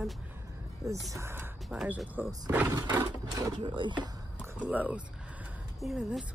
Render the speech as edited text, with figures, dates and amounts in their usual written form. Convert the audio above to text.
This, my eyes are close. It's really close. Even this.